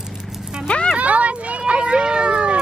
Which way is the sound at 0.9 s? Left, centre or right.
Right.